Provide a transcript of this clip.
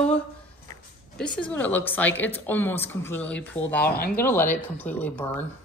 This is what it looks like. It's almost completely pulled out. I'm gonna let it completely burn.